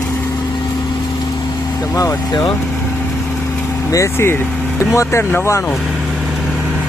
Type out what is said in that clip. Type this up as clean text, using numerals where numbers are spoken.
જમાવટ છે હો. મેસી 7499.